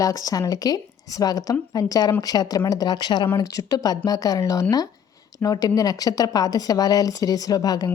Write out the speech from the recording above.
Blogs ఛానల్కి స్వాగతం. పంచారామ క్షేత్రమైన ద్రాక్షారామానికి చుట్టూ పద్మాకారంలో ఉన్న 108 నక్షత్ర పాద శివాలయాల సిరీస్లో భాగంగా.